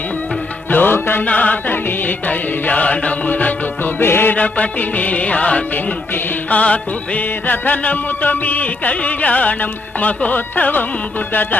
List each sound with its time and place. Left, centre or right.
0.7 s music: left
1.2 s music: left
4.0 s music: left
4.4 s music: left